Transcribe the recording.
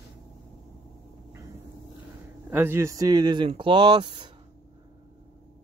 As you see, it is in cloth.